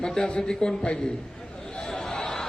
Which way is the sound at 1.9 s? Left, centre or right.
Centre.